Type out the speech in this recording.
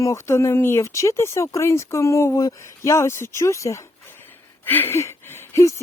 Хто не вміє вчитися українською мовою, я ось вчуся. І всі.